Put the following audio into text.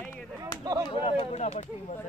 Good effort, team.